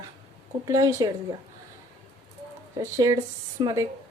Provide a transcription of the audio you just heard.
कुठल्याही शेड्स घ्या, शेड्समध्ये.